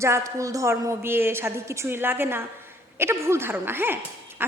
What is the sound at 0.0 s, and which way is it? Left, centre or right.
A woman's voice, right.